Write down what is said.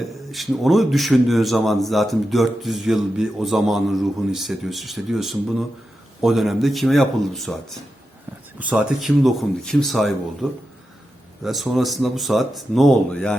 Şimdi onu düşündüğün zaman zaten 400 yıl bir o zamanın ruhunu hissediyorsun. İşte diyorsun bunu o dönemde kime yapıldı bu saat? Evet. Bu saate kim dokundu, kim sahip oldu? Ve sonrasında bu saat ne oldu? Yani.